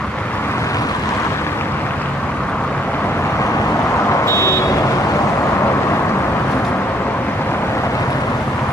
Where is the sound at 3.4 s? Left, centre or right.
Left.